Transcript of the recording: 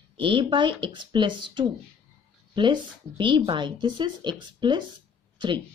A by x plus 2 plus b by this is x plus 3.